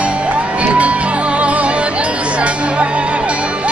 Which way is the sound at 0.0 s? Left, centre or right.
Right.